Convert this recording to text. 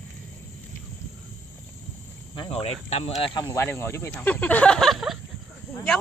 Má ngồi đây, Tâm, Thông qua đây ngồi chút đi Thông.